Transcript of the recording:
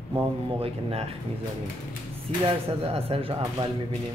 ما موقعی که نخ می‌ذاریم 30% اثرش رو اول می‌بینیم.